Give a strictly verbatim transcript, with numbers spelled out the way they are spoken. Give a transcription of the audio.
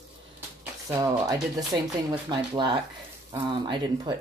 So I did the same thing with my black. Um, I didn't put